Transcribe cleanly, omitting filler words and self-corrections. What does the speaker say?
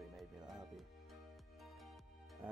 Made me that happy.